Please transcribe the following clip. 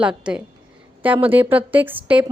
लागते. त्यामध्ये प्रत्येक स्टेप.